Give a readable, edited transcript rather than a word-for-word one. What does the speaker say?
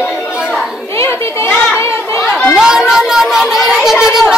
No, no, no, no, no, no.